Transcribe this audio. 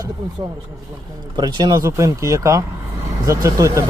Пункт 7 причина зупинки. Причина зупинки яка? Зацитуйте,